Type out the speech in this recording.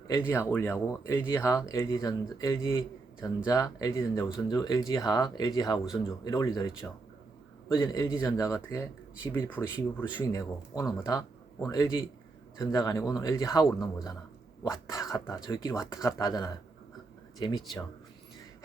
LG화학 올리하고 LG화학, LG전자, LG전자 우선주, LG화학, LG화학 우선주 이렇게 올리더랬죠. 어제는 LG전자가 어떻게 11%, 12% 수익 내고 오늘 뭐다? 오늘 LG전자가 아니고 오늘 LG화학으로 넘어오잖아. 왔다 갔다 저희끼리 왔다 갔다 하잖아요. 재밌죠?